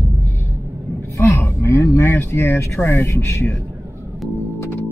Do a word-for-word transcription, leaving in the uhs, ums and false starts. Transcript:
Fuck, man. Nasty ass trash and shit.